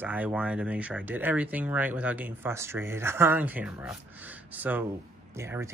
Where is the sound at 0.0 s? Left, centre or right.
Centre.